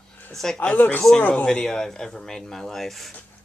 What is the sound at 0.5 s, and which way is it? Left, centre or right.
Speech, left.